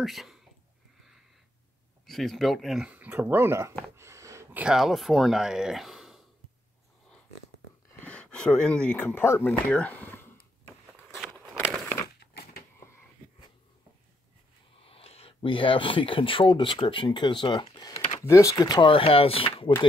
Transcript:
See, it's built in Corona, California. So in the compartment here, we have the control description, because this guitar has what they